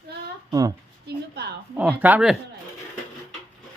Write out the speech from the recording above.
เหรอ เออ จริงหรือเปล่า อ๋อถามดิ เท่าไหร่